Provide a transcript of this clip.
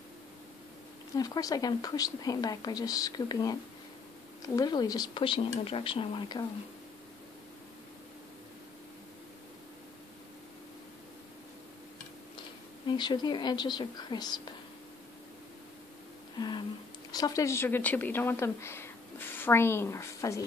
And of course I can push the paint back by just scooping it, literally just pushing it in the direction I want to go. Make sure that your edges are crisp. Soft edges are good too, but you don't want them fraying or fuzzy.